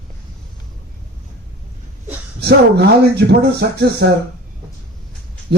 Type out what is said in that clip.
Sir, ஒரு 4-5 படம் success sir.